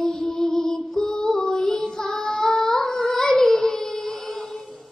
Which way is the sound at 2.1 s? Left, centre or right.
Centre.